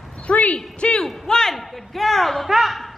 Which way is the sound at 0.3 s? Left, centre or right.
Left.